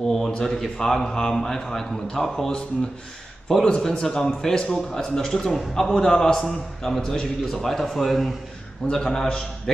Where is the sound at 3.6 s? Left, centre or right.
Centre.